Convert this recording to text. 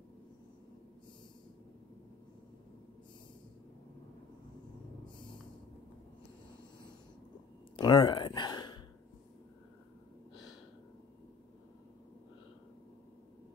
All right.